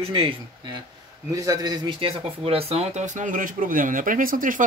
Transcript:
Mesmo, né? Muitas A320 têm essa configuração, então isso não é um grande problema, né? Aparentemente são três.